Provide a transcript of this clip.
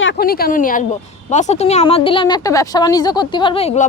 এখনই কেন নিয়ে আসবো? বলছে তুমি আমার দিলে আমি একটা ব্যবসা বাণিজ্য করতে পারবো, এগুলো।